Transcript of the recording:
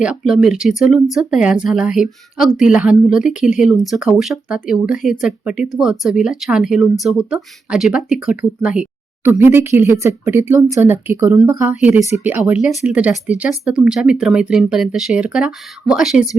आपलं मिरचीचं लोणचं तयार झालं आहे. अगदी लहान मुलं देखील हे लोणचं खाऊ शकतात, एवढं हे चटपटीत व चवीला छान हे लोणचं होतं. अजिबात तिखट होत नाही. तुम्ही देखील हे चटपटीत लोणचं नक्की करून बघा. ही रेसिपी आवडली असेल तर जास्तीत जास्त तुमच्या मित्रमैत्रिणींपर्यंत शेअर करा व असेच.